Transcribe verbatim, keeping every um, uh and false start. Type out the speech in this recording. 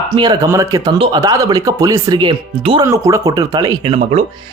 ಆತ್ಮೀಯರ ಗಮನಕ್ಕೆ ತಂದು ಅದಾದ ಬಳಿಕ ಪೊಲೀಸರಿಗೆ ದೂರನ್ನು ಕೂಡ ಕೊಟ್ಟಿರ್ತಾಳೆ ಈ ಹೆಣ್ಣುಮಗಳು.